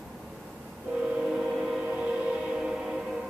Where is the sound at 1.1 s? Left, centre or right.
Centre.